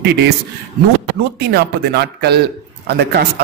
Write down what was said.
Days, 140 நாட்கள் அந்த.